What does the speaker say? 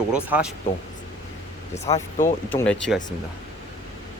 40도, 이제 40도 이쪽 latch가 있습니다.